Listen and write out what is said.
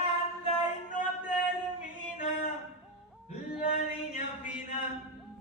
Anda y no termina la niña fina.